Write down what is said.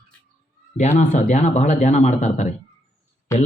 ಧ್ಯಾನ ಬಹಳ ಧ್ಯಾನ ಮಾಡ್ತಾ ಇರ್ತಾರೆ. ಎಲ್ಲ.